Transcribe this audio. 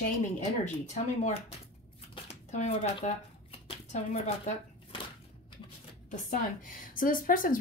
Shaming energy. Tell me more. Tell me more about that. Tell me more about that. The Sun. So this person's